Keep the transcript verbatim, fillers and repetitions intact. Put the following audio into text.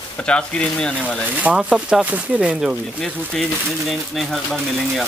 पचास की रेंज में आने वाला है ये। पाँच सौ पचास इसकी रेंज होगी। जितने सूट चाहिए, जितने डिजाइन उतने हर बार मिलेंगे।